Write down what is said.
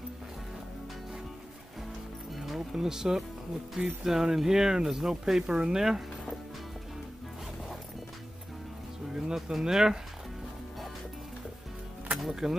I'm going to open this up, look deep down in here, and there's no paper in there. So we got nothing there. Look in